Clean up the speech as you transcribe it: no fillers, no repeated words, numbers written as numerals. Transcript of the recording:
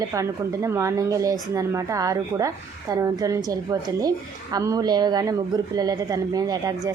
పండుకుంటుంది. మార్నింగే లేచింది అనమాట. ఆరు కూడా తన ఒంట్లో నుంచి వెళ్ళిపోతుంది. అమ్ము లేవగానే ముగ్గురు పిల్లలు అయితే తన మీద అటాక్ చేస్తారు.